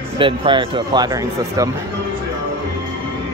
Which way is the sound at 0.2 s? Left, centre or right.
Centre.